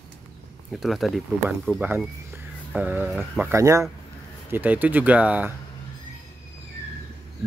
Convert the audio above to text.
Itulah tadi perubahan-perubahan. Makanya kita itu juga.